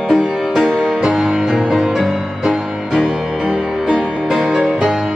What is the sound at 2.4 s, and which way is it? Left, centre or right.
Music, centre.